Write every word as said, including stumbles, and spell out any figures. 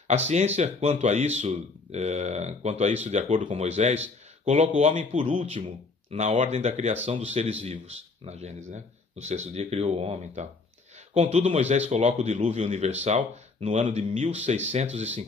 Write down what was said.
A ciência, quanto a isso, eh, quanto a isso, de acordo com Moisés, coloca o homem por último na ordem da criação dos seres vivos, na Gênesis, né? No sexto dia criou o homem e tal. Contudo, Moisés coloca o dilúvio universal no ano de mil seiscentos e cinquenta.